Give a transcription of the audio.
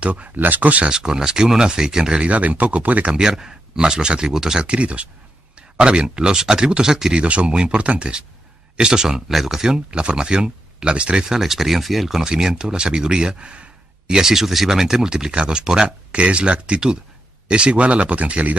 Las cosas con las que uno nace y que en realidad en poco puede cambiar, más los atributos adquiridos. Ahora bien, los atributos adquiridos son muy importantes. Estos son la educación, la formación, la destreza, la experiencia, el conocimiento, la sabiduría, y así sucesivamente multiplicados por A, que es la actitud, es igual a la potencialidad.